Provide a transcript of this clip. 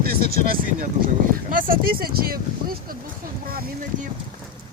Тисячі насіння дуже велика. Маса тисячі близько 200 грам, іноді.